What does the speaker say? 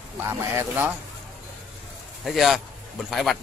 Bà mẹ tụi nó. Thấy chưa? Mình phải vạch.